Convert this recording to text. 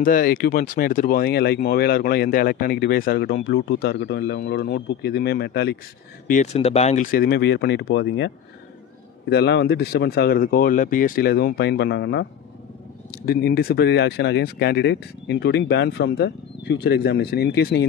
எந்த எக்யூப்மெண்ட்ஸுமே எடுத்துகிட்டு போகாதீங்க. லைக் மொபைலாக இருக்கட்டும், எந்த எலக்ட்ரானிக் டிவைஸாக இருக்கட்டும், ப்ளூடூத்தாக இருக்கட்டும், இல்லை உங்களோட நோட் புக் எதுவுமே மெட்டாலிக்ஸ் வியர்ஸ், இந்த பேங்கிள்ஸ் எதுவுமே வியர் பண்ணிட்டு போகாதீங்க. இதெல்லாம் வந்து டிஸ்டர்பன்ஸ் ஆகிறதுக்கோ இல்லை பிஎஸ்டியில் எதுவும் ஃபைன் பண்ணாங்கன்னா indisciplinary action against candidates including ban from the future examination. In case நீங்கள்.